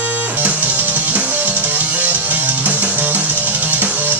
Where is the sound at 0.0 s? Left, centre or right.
Right.